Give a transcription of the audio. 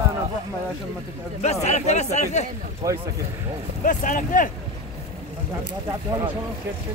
أنا أبو أحمد عشان ما تتعبناش. بس على كده، بس على كده. كويسة كده. بس على كده.